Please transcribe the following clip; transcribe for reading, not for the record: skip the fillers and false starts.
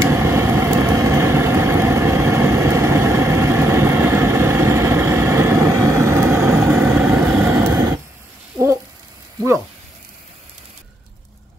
어? 뭐야?